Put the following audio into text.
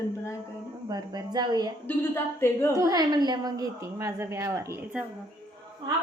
पण ऐकायला. बर बर, जाऊया. दुग्ध तापते ग. तू हाय म्हणल्या मग येते, माझं बी आवरले, जाऊ मग.